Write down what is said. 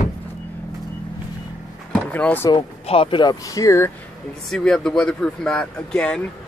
You can also pop it up here. You can see we have the weatherproof mat again.